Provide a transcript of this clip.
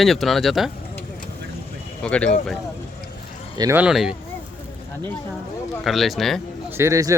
ఏం చెప్తున్నాను జత? 1.30. ఎన్ని వాళ్ళు ఉన్నాయి ఇవి? కడలేసినాయి. షేర్ వేసి.